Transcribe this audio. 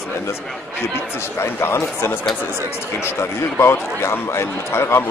Endes. Hier biegt sich rein gar nichts, denn das Ganze ist extrem stabil gebaut. Wir haben einen Metallrahmen.